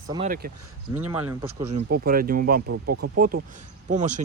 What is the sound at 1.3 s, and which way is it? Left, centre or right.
Speech, centre.